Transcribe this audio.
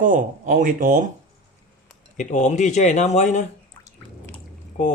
ก็เอาเห็ดหอมที่แช่น้ำไว้นะ ก็